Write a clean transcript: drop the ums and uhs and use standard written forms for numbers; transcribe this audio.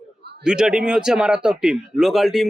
দুইটা টিমই হচ্ছে মারাত্মক team, local team.